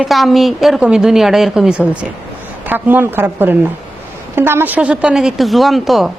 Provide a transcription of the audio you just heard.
আমি এরকমই, দুনিয়াটা এরকমই চলছে, থাক মন খারাপ করেন না। কিন্তু আমার শ্বশুর তো অনেক একটু জোয়ান তো।